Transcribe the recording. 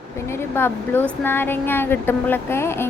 പിന്നെ ഒരു ബബ്ലൂസ് നാരങ്ങ കിട്ടുമ്പോഴൊക്കെ.